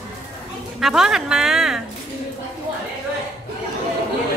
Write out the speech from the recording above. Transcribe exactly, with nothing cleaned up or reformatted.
อ่ะพ่อหันมา